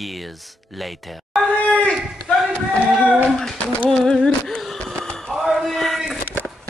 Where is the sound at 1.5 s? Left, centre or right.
Left.